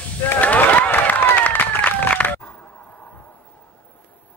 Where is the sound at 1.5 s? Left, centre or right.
Left.